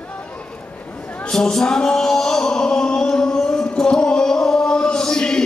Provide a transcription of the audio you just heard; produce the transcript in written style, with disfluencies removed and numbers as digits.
土佐の。